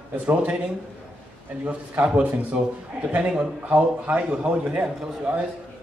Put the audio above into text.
That's rotating, and you have this cardboard thing. So depending on how high you hold your hair and close your eyes,